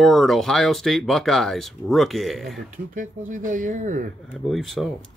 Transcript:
Ohio State Buckeyes, rookie. Number 2 pick, was he that year? Or? I believe so.